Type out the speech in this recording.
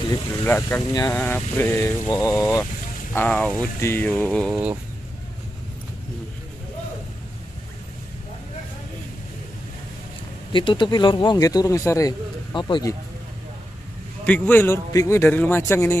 Di belakangnya Brewog Audio. Ditutupi lur, wong nggih turu ngisore. Apa iki? Big Way lur, Big Way dari Lumajang ini.